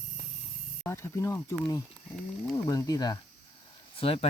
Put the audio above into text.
ปาดครับพี่น้องจุ่มนี่โอ้ยเบิ่งติล่ะ สวยไป